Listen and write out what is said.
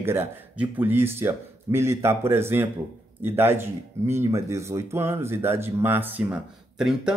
De polícia militar, por exemplo, idade mínima 18 anos, idade máxima 30